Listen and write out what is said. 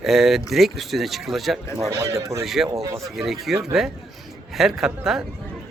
Direkt üstüne çıkılacak normalde proje olması gerekiyor ve her katta.